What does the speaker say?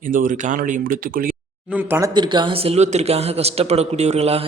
இந்த ஒரு காணொலியை முடித்துக்கொள்கிறேன். இன்னும் பணத்திற்காக செல்வத்திற்காக கஷ்டப்படக்கூடியவர்களாக.